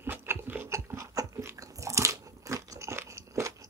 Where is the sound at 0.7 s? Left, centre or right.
Right.